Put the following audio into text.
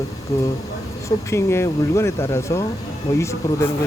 그 쇼핑의 물건에 따라서 뭐 20% 되는 거.